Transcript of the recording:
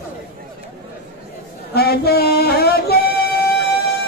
الله الله.